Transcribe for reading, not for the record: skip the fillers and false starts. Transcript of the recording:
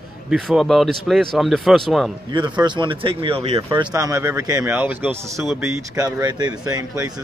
Before about this place, so I'm the first one. You're the first one to take me over here. First time I've ever came here. I always go to Sosua Beach, Cabarete, the same places.